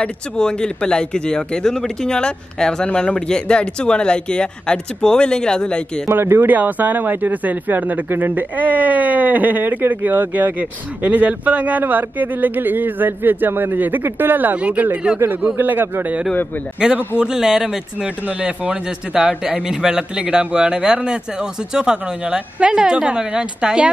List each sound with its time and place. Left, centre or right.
0.0 s speech: centre
6.0 s speech: right
14.6 s a man's voice: right
15.5 s speech: right
16.8 s a man's voice: centre